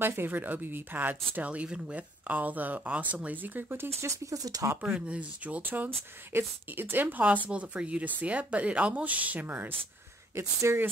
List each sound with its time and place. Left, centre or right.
0.0 s speech: right
4.3 s speech: right
4.8 s speech: centre
10.3 s speech: right